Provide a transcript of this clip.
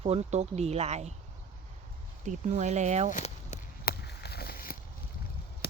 ฝนตกดีหลาย ติดหน่วยแล้ว